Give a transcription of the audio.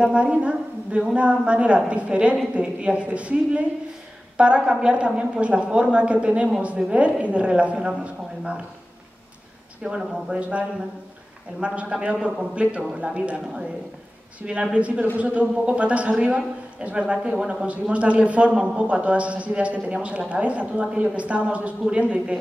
Marina de una manera diferente y accesible para cambiar también, pues, la forma que tenemos de ver y de relacionarnos con el mar. Es que, bueno, como podéis ver, el mar nos ha cambiado por completo la vida, ¿no? Si bien al principio lo puso todo un poco patas arriba, es verdad que, bueno, conseguimos darle forma un poco a todas esas ideas que teníamos en la cabeza, todo aquello que estábamos descubriendo y que